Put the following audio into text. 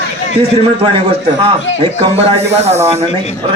तिसरी महत्वानी गोष्ट, हे कंबर अजिबात हलवाना नाही.